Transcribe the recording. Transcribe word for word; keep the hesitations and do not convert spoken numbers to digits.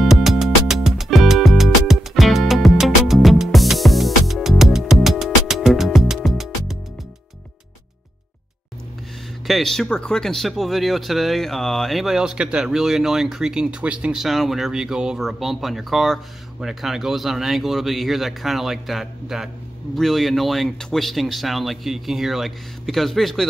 Okay, super quick and simple video today. Uh, anybody else get that really annoying creaking, twisting sound whenever you go over a bump on your car? When it kind of goes on an angle a little bit, you hear that kind of like that, that really annoying twisting sound, like you can hear like, because basically